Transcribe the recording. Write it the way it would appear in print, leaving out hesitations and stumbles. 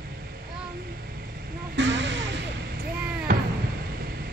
Now how do I get down?